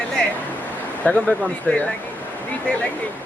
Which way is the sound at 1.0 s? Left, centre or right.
Centre.